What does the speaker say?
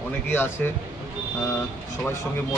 অনেকেই আছে, সবার সঙ্গে।